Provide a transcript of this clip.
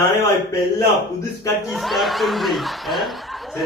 நானே இப்ப எல்லாம் புது கட்சி ஸ்டார்ட் பண்றேன்.